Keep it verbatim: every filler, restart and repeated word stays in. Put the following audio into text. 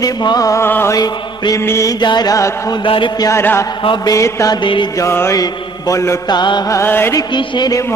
ভয়? প্রেমী যারা খোদার প্যারা হবে তাদের জয়, বলো তাহার কিসের?